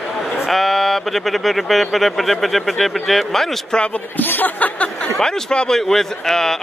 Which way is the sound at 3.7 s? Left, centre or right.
Left.